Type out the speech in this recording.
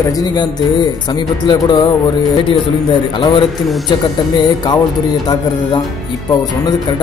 ரஜினிகாந்த் சமீபத்துல கூட ஒரு பேட்டியில சொல்லியிருந்தாரு, கலவரத்தின் உச்சக்கட்டமே காவல்துறையை தாக்குறது தான். இப்ப அவர் சொன்னது கரெக்டா.